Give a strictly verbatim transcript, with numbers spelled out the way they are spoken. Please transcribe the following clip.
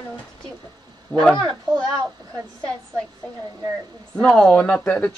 Know what to do. I don't want to pull it out because you said it's like some kind of nerve. No, not that. It's